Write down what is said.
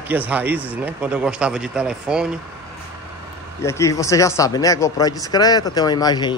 Aqui as raízes, né? Quando eu gostava de telefone. E aqui você já sabe, né? A GoPro é discreta, tem uma imagem